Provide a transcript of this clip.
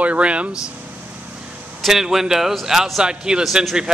Rims, tinted windows, outside keyless entry.